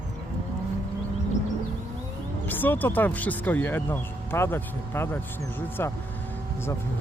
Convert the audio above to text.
Psu to tam wszystko jedno, padać, nie padać, śnieżyca.